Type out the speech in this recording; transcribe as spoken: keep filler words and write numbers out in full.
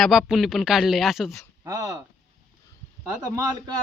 बापूंनी पण काढलंय असंच. हा, आता माल का.